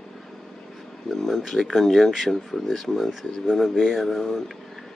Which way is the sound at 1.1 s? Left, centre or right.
Centre.